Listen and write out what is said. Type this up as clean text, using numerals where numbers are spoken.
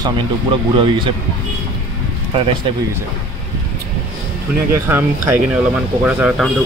চাওমিনটো পূৰা গুড়া হৈ গৈছে, fried rice type হৈ গৈছে। ধুনীয়াকৈ খাম, খাই কিনে অলপমান কোকৰাঝাৰ টাউনটো।